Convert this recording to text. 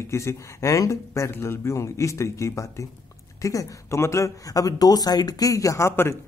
तरीके से, and parallel भी होंगे, इस तरीके की बातें, ठीक है। तो मतलब अब दो साइड के यहां पर।